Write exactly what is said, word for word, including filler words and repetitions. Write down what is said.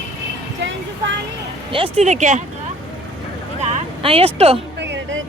ಎಷ್ಟು ಇದಕ್ಕೆ? ಹಾಂ, ಎಷ್ಟು?